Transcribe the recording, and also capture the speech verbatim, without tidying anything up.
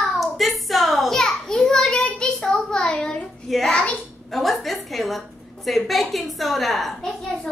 Dish soap. Yeah, you hold this over. Yeah. And what's this, Caleb? Say baking soda. Baking soda.